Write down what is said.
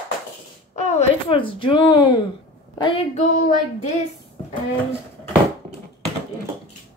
Oh, it was Doom. Let it go like this and.